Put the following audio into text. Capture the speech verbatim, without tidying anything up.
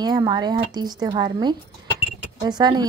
है हमारे यहाँ तीज त्यौहार में। ऐसा नहीं।